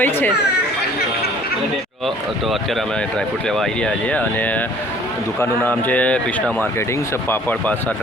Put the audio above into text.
હોય છે. તો અત્યારે અમે ડ્રાયફ્રૂટ લેવા આવી રહ્યા છીએ અને દુકાનનું નામ છે કૃષ્ણા માર્કેટિંગ, પાપડ પાસ્તા.